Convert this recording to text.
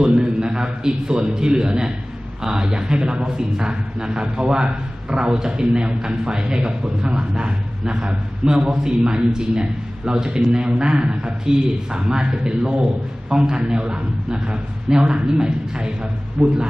ส่วนหนึ่งนะครับ อีกส่วนที่เหลือเนี่ยอยากให้ไปรับวัคซีนซะนะครับ เพราะว่าเราจะเป็นแนวกันไฟให้กับคนข้างหลังได้นะครับ เมื่อวัคซีนมาจริงๆเนี่ยเราจะเป็นแนวหน้านะครับที่สามารถจะเป็นโล่ป้องกันแนวหลังนะครับ แนวหลังนี่หมายถึงใครครับ บุตรหลาน